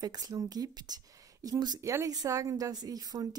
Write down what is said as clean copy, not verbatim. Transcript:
Abwechslung gibt. Ich muss ehrlich sagen, dass ich von